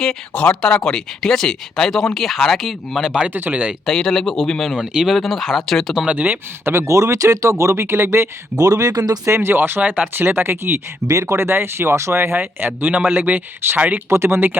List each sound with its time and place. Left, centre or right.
0.3 s speech: centre
3.2 s speech: right
3.8 s speech: centre
6.1 s speech: right
6.7 s speech: right
7.9 s speech: right
8.5 s speech: right
9.2 s speech: right
11.1 s speech: right
13.0 s speech: right
14.1 s speech: right